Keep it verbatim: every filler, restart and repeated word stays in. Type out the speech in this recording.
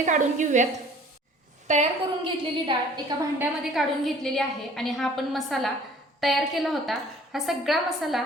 काढून घेऊयात. तयार करून घेतलेली डाळ एका भांड्यामध्ये काढून घेतलेली आहे आणि हा आपण मसाला तयार केला होता, हा सगळा मसाला.